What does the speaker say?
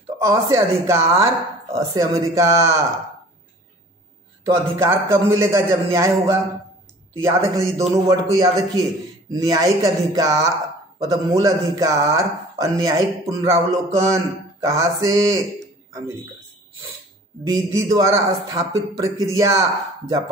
तो अ से अधिकार, अ से अमेरिका। तो अधिकार कब मिलेगा? जब न्याय होगा। तो याद रख लीजिए, दोनों वर्ड को याद रखिए, न्यायिक अधिकार मतलब मूल अधिकार और न्यायिक पुनरावलोकन कहाँ से? अमेरिका से। विधि द्वारा स्थापित प्रक्रिया जापान।